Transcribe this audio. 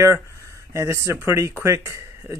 And this is a pretty quick